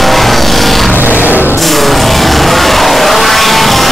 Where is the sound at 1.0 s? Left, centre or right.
Right.